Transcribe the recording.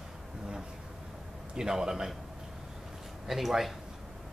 You know what I mean. Anyway,